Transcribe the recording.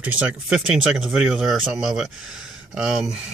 15 seconds of video there or something of it.